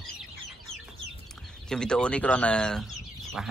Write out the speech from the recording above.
ជាវីដេអូនេះគ្រាន់តែ